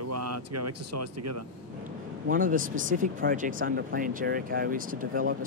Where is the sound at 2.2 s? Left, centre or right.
Right.